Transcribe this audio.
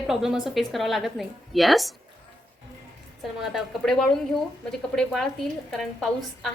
Problem असं face करावा लागत नाही. Yes. चल मग आता कपडे वाळून घेऊ, म्हणजे कपडे वाळतील, कारण पाऊस.